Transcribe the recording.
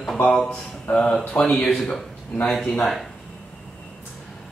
About 20 years ago, 99.